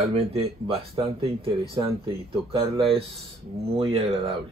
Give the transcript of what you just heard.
Realmente bastante interesante y tocarla es muy agradable.